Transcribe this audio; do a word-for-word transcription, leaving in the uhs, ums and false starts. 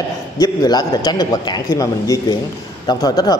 giúp người lái có thể tránh được vật cản khi mà mình di chuyển. Đồng thời tích hợp.